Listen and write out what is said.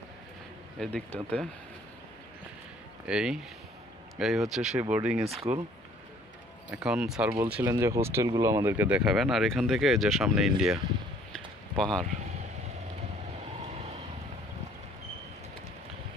এদিকটাতে এই এই হচ্ছে সেই বোর্ডিং স্কুল। এখন স্যার বলছিলেন যে হোস্টেলগুলো আমাদেরকে দেখাবেন। আর এখান থেকে যে সামনে ইন্ডিয়া পাহাড়।